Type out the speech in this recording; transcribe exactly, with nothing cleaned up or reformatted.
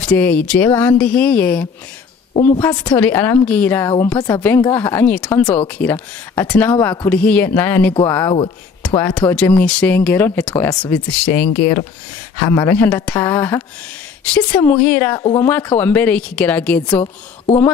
Bavyeyi, je bandihiye. Umupasitori arambwira, uwo mupasitori avuye ngaha anyitwa Nzokira, ati: "Naho bakurihiye naya ni gwawe, twatoje mu ishengero, ntitwoyasubiza ishengero." Hamara nca ndataha. Shitse muhira, uwo mwaka wa mbere y'ikigeragezo, uwo mwaka.